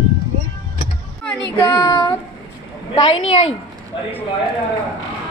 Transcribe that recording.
ताई नहीं आई।